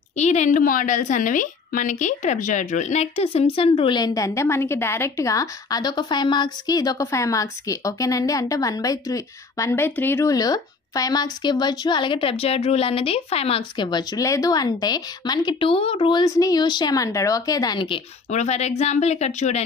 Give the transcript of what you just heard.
ఈ రెండు మోడల్స్ అనేవి మనకి trapezoid rule. Next Simpson rule ఏంటంటే మనకి డైరెక్ట్గా అదొక 5 మార్క్స్కి, ఇదొక 5 మార్క్స్కి, ఓకేనండి. అంటే 1/3 రూల్ 5 మార్క్స్కి ఇవ్వచ్చు, అలాగే ట్రెపజాయిడ్ రూల్ అనేది 5 మార్క్స్కి ఇవ్వచ్చు. లేదు అంటే మనకి 2 రూల్స్ని యూజ్ చేయమంటాడు ఒకే దానికి. ఇప్పుడు ఫర్ ఎగ్జాంపుల్ ఇక్కడ చూడండి.